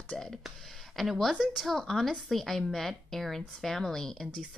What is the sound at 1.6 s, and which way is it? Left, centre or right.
A woman's voice, centre.